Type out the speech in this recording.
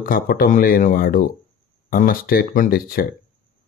కపటం లేనివాడు అన్న స్టేట్మెంట్ ఇచ్చాడు.